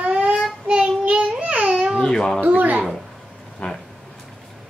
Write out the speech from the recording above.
洗ってげね。いいよ、洗ってくるから。はい。